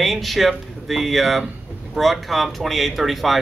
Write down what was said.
Main chip, the Broadcom 2835.